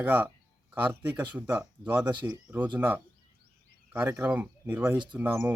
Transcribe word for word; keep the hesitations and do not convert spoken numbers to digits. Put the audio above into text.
అనగా కార్తీక శుద్ధ ద్వాదశి రోజున కార్యక్రమం నిర్వహిస్తున్నాము.